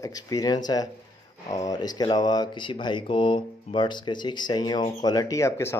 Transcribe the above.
Experience है। और इसके अलावा किसी भाई को बर्ड्स के चिक्स चाहिए हो, क्वालिटी आपके सामने।